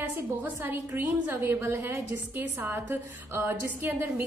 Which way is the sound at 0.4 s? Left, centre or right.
Right.